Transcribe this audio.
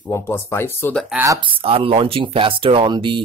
OnePlus 5. So the apps are launching faster on the